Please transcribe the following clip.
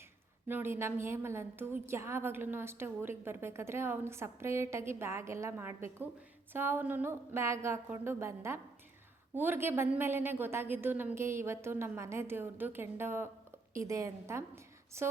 ನೋಡಿ, ನಮ್ಮ ಹೇಮಲಂತೂ ಯಾವಾಗ್ಲೂ ಅಷ್ಟೇ ಊರಿಗೆ ಬರಬೇಕಾದ್ರೆ ಅವ್ನಿಗೆ ಸಪ್ರೇಟಾಗಿ ಬ್ಯಾಗೆಲ್ಲ ಮಾಡಬೇಕು. ಸೊ ಅವನು ಬ್ಯಾಗ್ ಹಾಕ್ಕೊಂಡು ಬಂದ. ಊರಿಗೆ ಬಂದ ಮೇಲೇ ಗೊತ್ತಾಗಿದ್ದು ನಮಗೆ ಇವತ್ತು ನಮ್ಮ ಮನೆ ದೇವ್ರದ್ದು ಕೆಂಡ ಇದೆ ಅಂತ. ಸೊ.